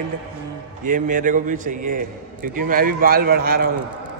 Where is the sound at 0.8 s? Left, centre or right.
Right.